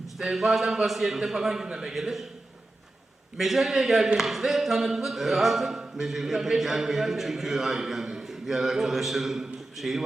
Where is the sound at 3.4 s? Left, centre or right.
Centre.